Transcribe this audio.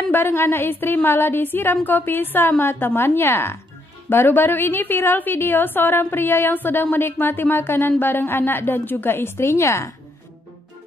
Bareng anak istri malah disiram kopi sama temannya. Baru-baru ini viral video seorang pria yang sedang menikmati makanan bareng anak dan juga istrinya.